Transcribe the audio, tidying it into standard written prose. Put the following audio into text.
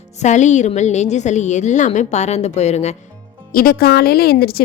சளி, இருமல், நெஞ்சு சளி எல்லாமே பறந்து போயிருங்க. இதை காலையில் எந்திரிச்சு.